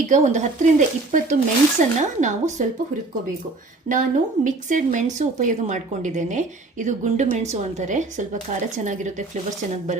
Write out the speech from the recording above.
ಈಗ ಒಂದು 10ರಿಂದ 20 ಮೆಣಸನ್ನು ನಾವು ಸ್ವಲ್ಪ ಹುರಿದ್ಕೋಬೇಕು. ನಾನು ಮಿಕ್ಸೆಡ್ ಮೆಣಸು ಉಪಯೋಗ ಮಾಡ್ಕೊಂಡಿದ್ದೇನೆ. ಇದು ಗುಂಡು ಮೆಣಸು ಅಂತಾರೆ. ಸ್ವಲ್ಪ ಖಾರ ಚೆನ್ನಾಗಿರುತ್ತೆ, ಫ್ಲೇವರ್ ಚೆನ್ನಾಗಿ ಬರುತ್ತೆ.